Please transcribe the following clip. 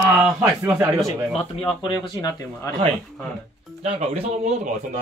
あ、はい、すいません、ありがとうございます。パッと見、あ、これ欲しいなっていうのもあれば。はい。はい。なんか売れそうなものとかはそんな。